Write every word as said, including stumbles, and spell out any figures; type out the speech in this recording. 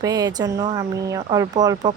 এজন্য আমি অল্প অল্প।